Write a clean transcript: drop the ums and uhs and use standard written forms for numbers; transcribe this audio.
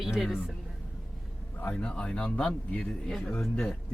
İlerisinde. Aynandan geri Evet. önde.